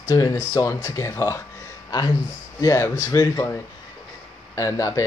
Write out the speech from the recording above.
Doing this song together, and yeah, it was really funny. And that bit.